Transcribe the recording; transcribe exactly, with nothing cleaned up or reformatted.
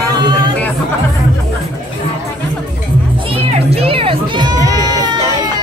Cheers, cheers. Yeah.